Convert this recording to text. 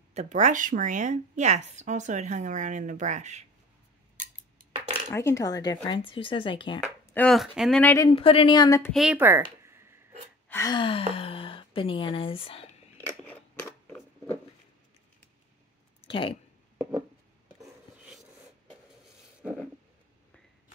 The brush, Maria? Yes, also it hung around in the brush. I can tell the difference. Who says I can't? Ugh, and then I didn't put any on the paper. Bananas. Okay.